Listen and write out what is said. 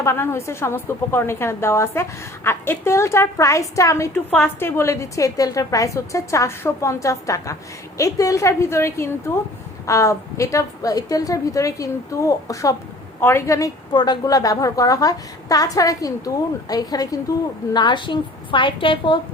বানানো হয়েছে, সমস্ত উপকরণ এখানে দেওয়া আছে। আর এই তেলটার প্রাইসটা আমি একটু ফার্স্টেই বলে দিচ্ছি, এই তেলটার প্রাইস হচ্ছে 450 টাকা। এই তেলটার ভিতরে কিন্তু এই তেলটার ভিতরে কিন্তু সব অর্গানিক প্রোডাক্টগুলো ব্যবহার করা হয়। তাছাড়া কিন্তু এখানে কিন্তু nursing 5 type of